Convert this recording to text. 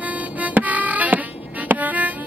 (no speech)